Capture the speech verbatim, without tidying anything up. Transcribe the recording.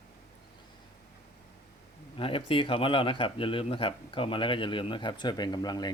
เอฟ ซี เข้ามาแล้วนะครับ อย่าลืมนะครับ เข้ามาแล้วก็อย่าลืมนะครับ ช่วยเป็นกำลังแรง